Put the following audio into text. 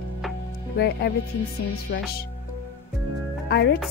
where everything seems rushed. I read